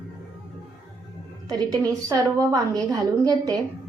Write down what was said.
तर इथे मी सर्व वांगे घालून घेते.